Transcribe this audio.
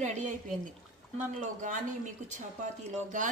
Ready అయిపోయింది. అన్నంలో కానీ మీకు చపాతీలో కానీ.